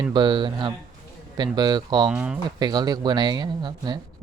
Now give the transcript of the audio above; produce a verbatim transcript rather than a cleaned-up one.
เป็นเบอร์นะครับ เป็นเบอร์ของเอฟเฟกต์เขาเรียกเบอร์ไหนอย่างเงี้ยครับเนี่ย